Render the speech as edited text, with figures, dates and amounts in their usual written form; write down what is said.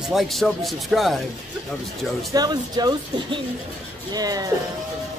Like, sub, and subscribe. That was Joe's thing. That was Joe's thing. Yeah.